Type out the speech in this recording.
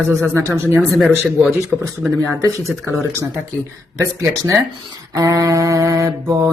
Razu zaznaczam, że nie mam zamiaru się głodzić, po prostu będę miała deficyt kaloryczny taki bezpieczny, bo